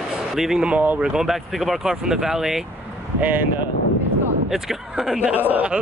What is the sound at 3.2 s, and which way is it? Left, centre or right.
Speech, right.